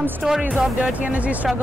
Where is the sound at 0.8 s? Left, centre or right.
Right.